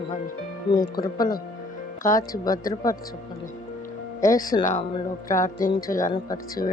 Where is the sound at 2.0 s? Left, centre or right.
Centre.